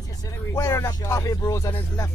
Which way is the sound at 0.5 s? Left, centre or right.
Left.